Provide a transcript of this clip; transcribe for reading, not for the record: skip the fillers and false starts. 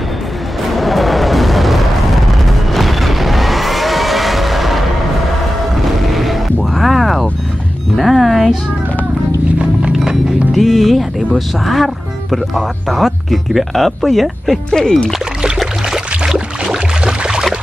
Wow, nice. Widih, ada yang besar, berotot. Kira-kira apa ya? Hehe.